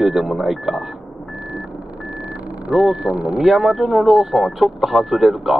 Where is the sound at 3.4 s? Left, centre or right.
Centre.